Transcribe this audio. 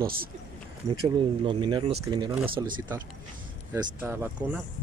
Muchos los mineros los que vinieron a solicitar esta vacuna.